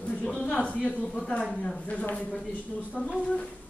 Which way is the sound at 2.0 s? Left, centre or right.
Left.